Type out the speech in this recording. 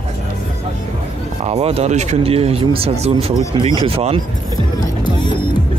Aber dadurch könnt ihr Jungs halt so einen verrückten Winkel fahren.